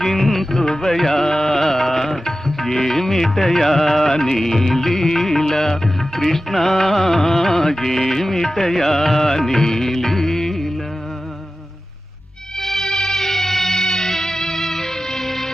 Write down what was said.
ఇంతువయా ఏమిటయా నీలీల Krishna, ఏమిటయా నీలీల.